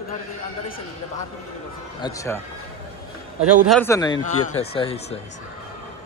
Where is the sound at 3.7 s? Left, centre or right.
Centre.